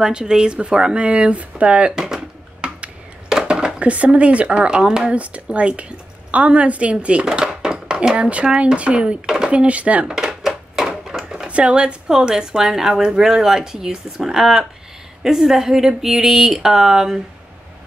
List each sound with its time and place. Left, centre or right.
0.0 s speech: centre
2.0 s a sound: centre
3.3 s speech: centre
5.1 s a woman's voice: right
9.5 s speech: right
10.0 s dishes: centre
11.4 s speech: right